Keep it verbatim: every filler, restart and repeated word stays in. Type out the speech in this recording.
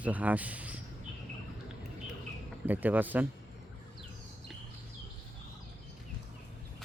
হাঁস দেখতে পাচ্ছেন।